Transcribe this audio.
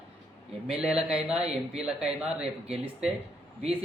ఎమ్మెల్యేలకైనా ఎంపీలకైనా రేపు గెలిస్తే బీసీ.